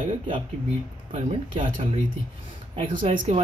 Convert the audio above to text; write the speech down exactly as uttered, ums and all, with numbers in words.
कि आपकी बीट पर मिनट क्या चल रही थी। एक्सरसाइज के बाद।